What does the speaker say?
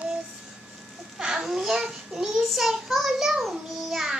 Mia, you say hello, Mia.